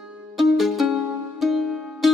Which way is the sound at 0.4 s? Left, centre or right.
Centre.